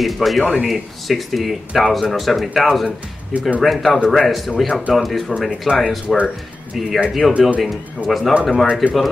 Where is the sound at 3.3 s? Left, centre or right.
Right.